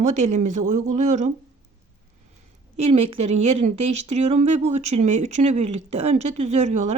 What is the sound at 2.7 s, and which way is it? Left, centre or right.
A woman's voice, centre.